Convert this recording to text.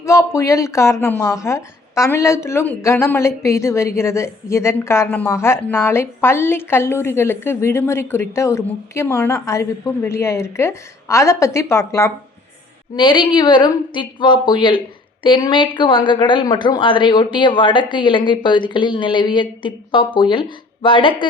டிட்வா புயல் காரணமாக தமிழகத்திலும் கனமழை பெய்து வருகிறது. இதன் காரணமாக நாளை பள்ளி கல்லூரிகளுக்கு விடுமுறை குறித்த ஒரு முக்கியமான அறிவிப்பும் வெளியாயிருக்கு. அதை பற்றி பார்க்கலாம். நெருங்கி வரும் திட்வா புயல். தென்மேற்கு வங்கக்கடல் மற்றும் அதனை ஒட்டிய வடக்கு இலங்கை பகுதிகளில் நிலவிய திட்வா புயல் வடக்கு.